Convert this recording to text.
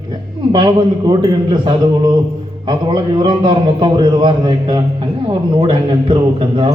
ಭಾಳ ಮಂದಿ ಕೋಟಿಗಟ್ಟಲೆ ಸಾಧುಗಳು, ಅದ್ರೊಳಗೆ ಇವ್ರಂತವ್ರು ಮತ್ತೊಬ್ರು ಇರಬಾರ್ದು ಯಾಕೆ? ಹಂಗೆ ಅವ್ರು ನೋಡಿ ಹಂಗೆ ಅಂತಿರ್ಬೇಕಂದ್ರೆ.